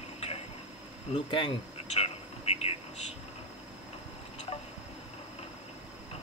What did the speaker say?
Liu Kang. Liu Kang. The tournament begins.